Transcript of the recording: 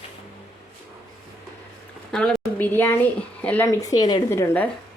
നമ്മൾ ബിരിയാണി എല്ലാം മിക്സ് ചെയ്തെടുത്തിട്ടുണ്ട്.